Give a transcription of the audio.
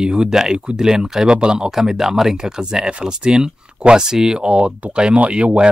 Yuhuudda ay ku dileen qaybo badan oo ka mid ah marinka Gaza ee Falastiin, kuwaasi oo duqaymo iyo.